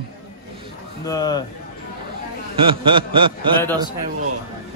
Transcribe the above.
Nee. Nee, dat is geen waar.